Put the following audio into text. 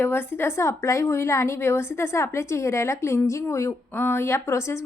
व्यवस्थित असं अप्लाय होईल आणि व्यवस्थित असं आपल्या चेहऱ्याला क्लिन्जिंग होईल या प्रोसेस.